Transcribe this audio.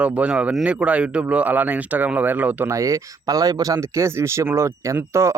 భోజనం అవన్నీ కూడా యూట్యూబ్లో అలానే ఇన్స్టాగ్రామ్లో వైరల్ అవుతున్నాయి. పల్లవి ప్రశాంత్ కేసు విషయంలో ఎంతో.